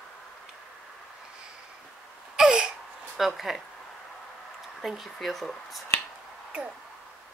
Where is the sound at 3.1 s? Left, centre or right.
Centre.